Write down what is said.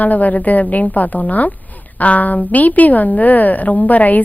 வருது அப்படின்னு பார்த்தோம்னா, பிபி வந்து ரொம்ப ரைஸ்.